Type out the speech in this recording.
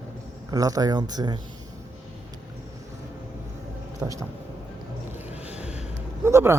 Latający ktoś tam. No dobra.